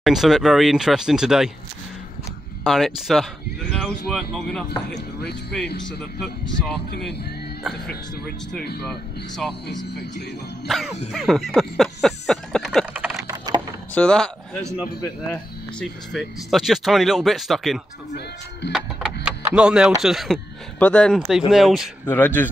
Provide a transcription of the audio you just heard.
Something very interesting today, and it's the nails weren't long enough to hit the ridge beam, so they put sarking in to fix the ridge too, but sarking isn't fixed either. So that there's another bit there. Let's see if it's fixed. That's just tiny little bit stuck in. That's not fixed. Not nailed to, but then they've nailed. The ridge is.